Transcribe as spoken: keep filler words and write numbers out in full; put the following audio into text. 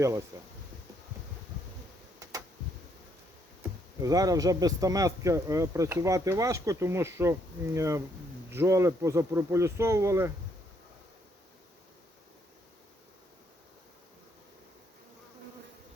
Зараз вже без стамески працювати важко, тому що бджоли позапрополісовували.